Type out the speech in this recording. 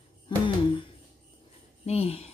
Nih.